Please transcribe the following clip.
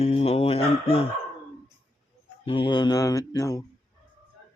Mauwi na. Namit lang.